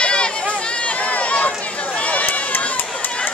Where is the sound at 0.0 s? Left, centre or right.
Centre.